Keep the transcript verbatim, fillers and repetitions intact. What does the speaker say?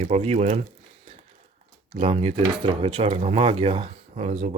Nie bawiłem. Dla mnie to jest trochę czarna magia, ale zobacz.